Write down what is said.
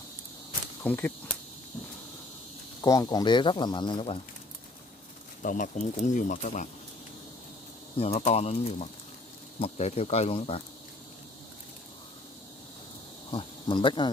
Khủng khiếp. Con còn đế rất là mạnh nha các bạn. Đầu mặt cũng nhiều mặt các bạn. Nhờ nó to nó nhiều mặt. Mặt chạy theo cây luôn các bạn. Thôi, mình bắt.